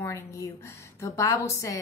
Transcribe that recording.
Warning you. The Bible says.